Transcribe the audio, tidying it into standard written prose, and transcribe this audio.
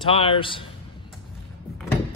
Tires.